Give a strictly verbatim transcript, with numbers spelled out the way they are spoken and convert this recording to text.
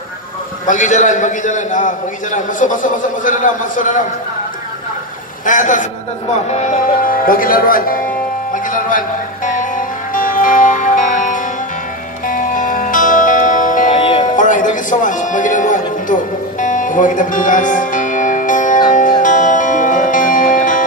Bagi jalan, bagi jalan, ah, bagi jalan. Masuk, masuk, masuk, masuk dalam, masuk dalam. Naik atas, naik atas semua. Bagi laluan, bagi laluan. Alright, thank you so much. Bagi laluan untuk bawa kita bertugas.